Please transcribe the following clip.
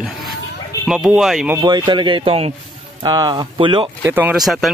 Mabuhay, mabuhay talaga itong pulo, itong resettlement.